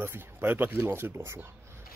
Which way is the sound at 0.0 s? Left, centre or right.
Right.